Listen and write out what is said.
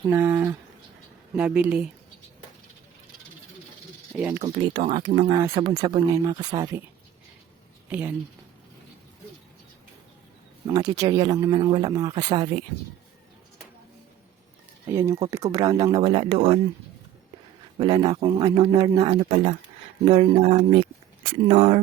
Na nabili. Ayan, kompleto ang aking mga sabon-sabon ngayon, mga kasari. Ayan. Mga chicherya lang naman ang wala, mga kasari. Ayan, yung Kopiko Brown lang nawala doon. Wala na akong ano, nor na ano pala. Nor na mix, nor.